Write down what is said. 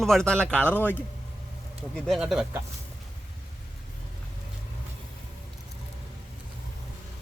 പഴുത്തല്ല colour നോക്കി. നമുക്ക് ഇത് അങ്ങോട്ട് വെക്കാം.